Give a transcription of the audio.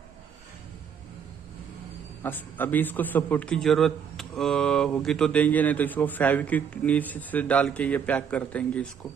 अभी इसको सपोर्ट की जरूरत होगी तो देंगे, नहीं तो इसको फेविक्विक नीचे से डाल के ये पैक कर देंगे इसको।